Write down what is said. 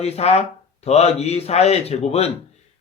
4 더하기 4의 제곱은